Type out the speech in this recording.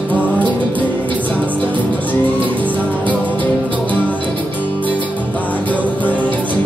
Heart in peace, I stain my sheets, I don't even know why. My girlfriend, she